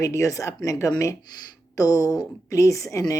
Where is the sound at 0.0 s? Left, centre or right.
Left.